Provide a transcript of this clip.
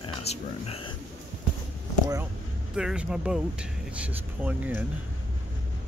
Aspirin. Well, there's my boat. It's just pulling in.